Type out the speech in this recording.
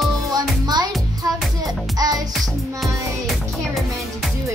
I might have to ask my cameraman to do it.